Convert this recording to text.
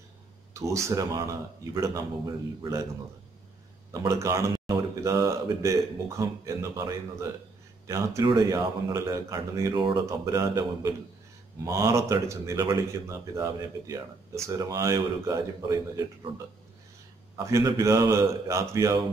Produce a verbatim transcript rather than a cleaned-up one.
ധൂസരമാണ് ഇവിടെ നാം മുമ്പിൽ വിളങ്ങുന്നത്. നമ്മൾ കാണുന്ന ഒരു പിതാവിന്റെ മുഖം എന്ന് പറയുന്നത് രാത്രിയുടെ യാമങ്ങളിൽ കണ്ണുനീരോടെ തമ്പുരാന്റെ മുമ്പിൽ മാറത്തടിച്ച് നിലവിളിക്കുന്ന പിതാവിനെ പറ്റിയാണ്. രസകരമായ ഒരു കാര്യം പറയുന്നത് കേട്ടിട്ടുണ്ട്. അഭിയുന്ന പിതാവ് രാത്രിയാകും.